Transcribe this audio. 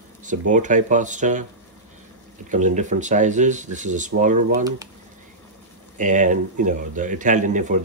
It's a bow tie pasta. It comes in different sizes. This is a smaller one. And you know, the Italian name for